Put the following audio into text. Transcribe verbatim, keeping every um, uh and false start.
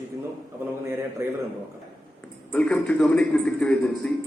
അപ്പൊ നമുക്ക് നേരെ ട്രെയിലർ കണ്ടു നോക്കാം. Welcome to Dominic Detective Agency.